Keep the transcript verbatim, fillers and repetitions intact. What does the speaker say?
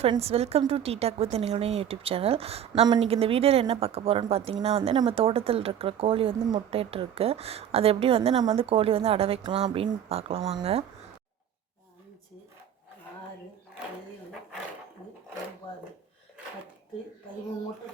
Friends, welcome to Tea Talk with நிகழ்ச்சி YouTube channel. நம்ம இன்றைக்கி இந்த வீடியோவில் என்ன பார்க்க போகிறோம்னு பார்த்தீங்கன்னா வந்து நம்ம தோட்டத்தில் இருக்கிற கோழி வந்து முட்டையிட்டு அது எப்படி வந்து நம்ம வந்து கோழி வந்து அடை வைக்கலாம் அப்படின்னு பார்க்கலாம் வாங்க. அஞ்சு, ஆறு, ஏழு, எட்டு, ஒம்பது, பத்து, பதிமூணு முட்டை.